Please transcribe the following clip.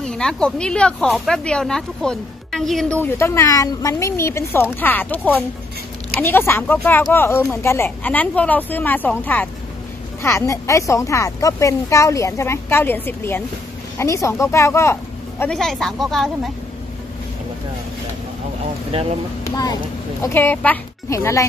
อีกนะกบนี่เลือกของแป๊บเดียวนะทุกคนนางยืนดูอยู่ตั้งนาน มันไม่มีเป็นสองถาดทุกคน อันนี้ก็399ก็เออเหมือนกันแหละ อันนั้นพวกเราซื้อมาสองถาด ถาดหนึ่งไอ้สองถาดก็เป็น9เหรียญใช่ไหม9เหรียญ10เหรียญ อันนี้299ก็เออไม่ใช่399ใช่ไหม เอาเอาไปได้แล้วมั้ย ไม่ โอเคไปเห็นอะไร